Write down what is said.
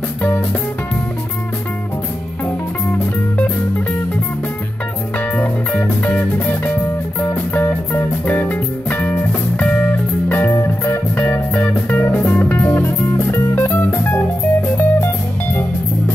(no speech)